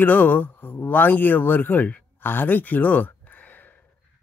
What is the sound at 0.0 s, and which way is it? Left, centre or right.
Speech, left.